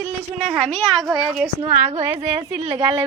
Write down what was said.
চিল্লি শুনে আমি আগ হয়ে গেছনু, আগ হয়ে যে চিল্লে গালে।